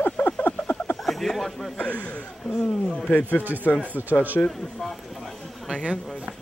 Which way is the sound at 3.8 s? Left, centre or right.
Right.